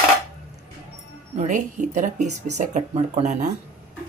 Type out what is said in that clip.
ನೋಡಿ, ಈ ಥರ ಪೀಸ್ ಪೀಸಾಗಿ ಕಟ್ ಮಾಡ್ಕೊಳೋಣ.